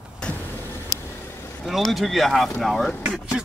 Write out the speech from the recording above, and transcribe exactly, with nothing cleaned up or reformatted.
It only took you a half an hour. Just